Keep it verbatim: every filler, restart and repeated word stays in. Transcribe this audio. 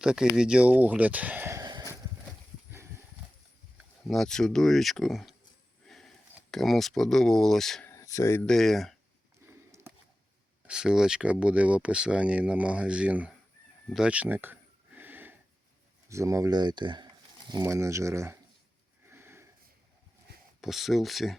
Такий відеоогляд на цю дуєчку. Кому сподобалась ця ідея, ссылочка буде в описанні на магазин "Дачник". Замовляйте у менеджера по ссылці.